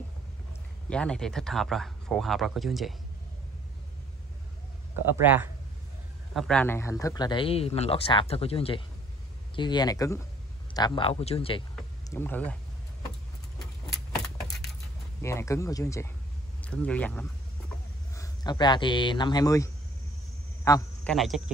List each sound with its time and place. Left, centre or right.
0.8 s speech: centre
5.1 s speech: centre
11.7 s a sound: centre
13.9 s keys jangling: centre
15.2 s a man's voice: centre